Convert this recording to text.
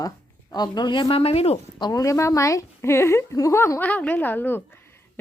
ออกโรงเรียนมาไหมไม่ลูก ออกโรงเรียนมาไหม ง่วงมากเลยเหรอลูก